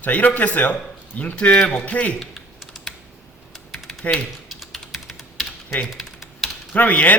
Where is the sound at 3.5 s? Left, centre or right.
Centre.